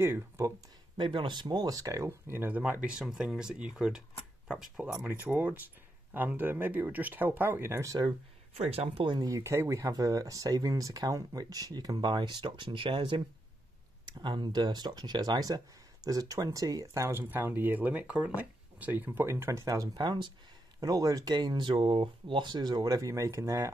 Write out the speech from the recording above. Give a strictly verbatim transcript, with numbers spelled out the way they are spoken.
You, but maybe on a smaller scale, you know, there might be some things that you could perhaps put that money towards, and uh, maybe it would just help out, you know. So, for example, in the U K, we have a, a savings account which you can buy stocks and shares in, and uh, stocks and shares I S A. There's a twenty thousand pounds a year limit currently, so you can put in twenty thousand pounds, and all those gains or losses or whatever you make in there